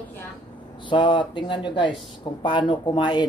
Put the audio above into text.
So, tingnan nyo guys kung paano kumain.